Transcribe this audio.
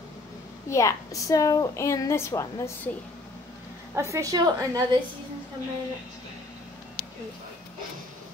Yeah, so, and this one, let's see. Official, another season's coming.